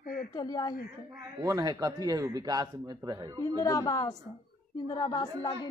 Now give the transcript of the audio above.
तेलियाही के। कौन है, कथी है वो विकास मित्र है? इंदिरा आवास, इंदिरा आवास लागी।